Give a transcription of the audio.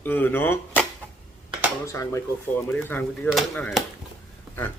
เออเนาะ เราสั่งไมโครโฟนไม่ได้สั่งวิดีโอสักหน่อย อ่ะ